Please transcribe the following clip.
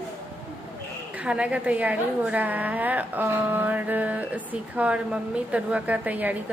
खाना का तैयारी हो रहा है और शिखा और मम्मी तरुआ का तैयारी।